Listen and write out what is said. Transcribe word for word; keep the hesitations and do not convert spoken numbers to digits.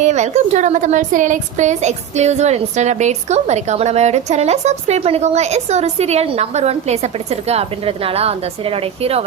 Welcome to நம்ம Tamil serial express. Exclusive and instant அப்டேட்ஸ்க்கும் மறக்காம நம்ம யூடியூப் சேனலை சப்ஸ்கிரைப் பண்ணிக்கோங்க. எஸ், ஒரு serial number one பிளேஸை பிடிச்சிருக்கு அப்படின்றதுனால அந்த சீரியலோட ஹீரோ.